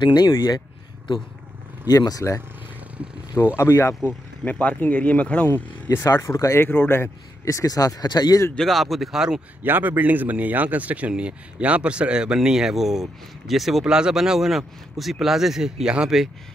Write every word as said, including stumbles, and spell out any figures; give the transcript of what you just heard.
नहीं हुई है, तो ये मसला है। तो अभी आपको मैं पार्किंग एरिया में खड़ा हूँ। ये साठ फुट का एक रोड है इसके साथ। अच्छा, ये जो जगह आपको दिखा रहा हूँ, यहाँ पे बिल्डिंग्स बननी है, यहाँ कंस्ट्रक्शन होनी है, यहाँ पर बननी है। वो जैसे वो प्लाज़ा बना हुआ है ना, उसी प्लाजे से यहाँ पे।